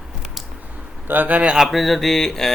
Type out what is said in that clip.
তো এখানে আপনি যদি